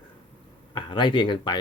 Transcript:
ไล่เรียงกันไป